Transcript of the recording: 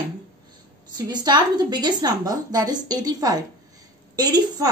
So we start with the biggest number, that is 85. 85.